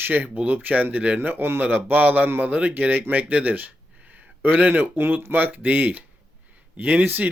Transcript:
Şeyh bulup kendilerine onlara bağlanmaları gerekmektedir. Öleni unutmak değil, yenisi.